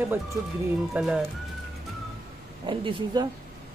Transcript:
बच्चों green colour and this is a